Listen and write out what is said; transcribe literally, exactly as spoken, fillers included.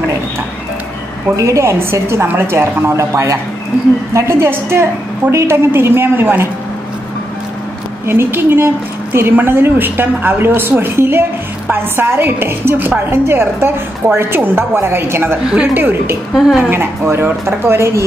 കൂടെ എടുക്കാം. പൊടിയുടെ അനുസരിച്ച് നമ്മൾ ചേർക്കണമല്ലോ പഴം. എന്നിട്ട് ജസ്റ്റ് പൊടിയിട്ടങ്ങ് തിരുമ്മിയാൽ മതി മോനെ. എനിക്കിങ്ങനെ തിരുമണതിലും ഇഷ്ടം അവലോസ് പൊടിയിൽ പഞ്ചസാര ഇട്ടേച്ച് പഴം ചേർത്ത് കുഴച്ചുണ്ട പോലെ കഴിക്കണത്, ഉരുട്ടി ഉരുട്ടി. അങ്ങനെ ഓരോരുത്തർക്കും ഓരോ രീതി.